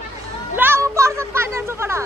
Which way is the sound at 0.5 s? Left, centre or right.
Centre.